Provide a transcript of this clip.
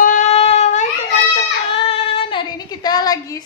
Hai teman-teman, hari ini kita lagi